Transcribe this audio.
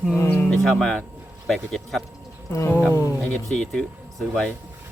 แต่เช้ามา8กับ7ชัด ครับให้ FC ซื้อไว้